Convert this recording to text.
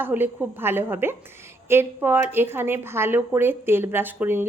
তাহলে খুব ভালো হবে। এরপর এখানে ভালো করে তেল ব্রাশ করে নিলাম।